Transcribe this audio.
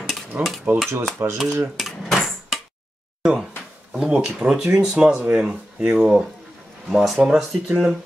Ну, получилось пожиже. Берем глубокий противень, смазываем его маслом растительным.